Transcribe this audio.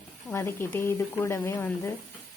வதக்கிட்டு இது கூடவே வந்து.